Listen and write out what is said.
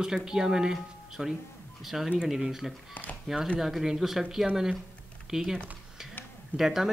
Select किया मैंने, sorry इस तरह से नहीं करनी रेंज सेलेक्ट, यहाँ से जाकर रेंज को सेलेक्ट किया मैंने, ठीक है। डाटा में।